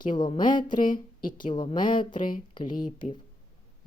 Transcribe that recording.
Кілометри і кілометри кліпів.